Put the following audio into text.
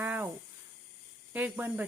9 เลขเบิ้ลประ